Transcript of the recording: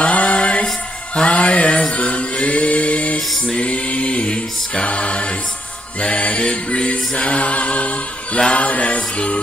Rise high as the listening skies. Let it resound loud as the